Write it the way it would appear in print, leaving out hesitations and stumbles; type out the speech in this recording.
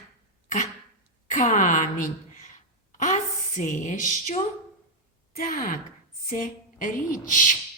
К. Камінь. А це що? Так, це річка.